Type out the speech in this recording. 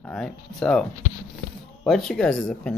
Alright, so what's your guys' opinion?